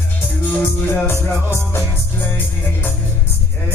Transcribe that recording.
To the promised land.